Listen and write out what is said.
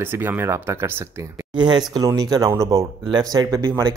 से भी हमें राब्ता कर सकते हैं। ये है इस कॉलोनी का round about. Left side पे भी हमारे।